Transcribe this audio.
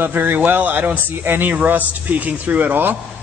Very well. I don't see any rust peeking through at all.